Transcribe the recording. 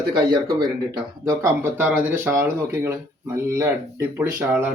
കയ്യിറക്കം വരുന്നുണ്ട് കേട്ടോ. ഇതൊക്കെ 56. അതിന്റെ ഷാള് നോക്കി നിങ്ങൾ, നല്ല അടിപൊളി ഷാളാണ്.